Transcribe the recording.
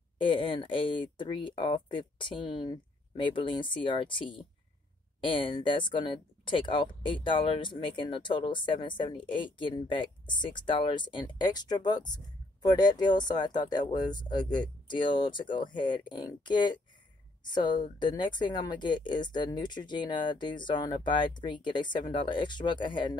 and a 3 off 15 Maybelline CRT. And that's going to take off $8, making the total $7.78, getting back $6 in extra bucks for that deal. So I thought that was a good deal to go ahead and get. So the next thing I'm going to get is the Neutrogena. These are on a buy 3, get a $7 extra buck. I had